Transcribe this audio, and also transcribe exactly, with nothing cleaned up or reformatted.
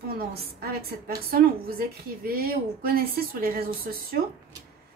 Correspondance avec cette personne, ou vous écrivez, ou vous connaissez sur les réseaux sociaux.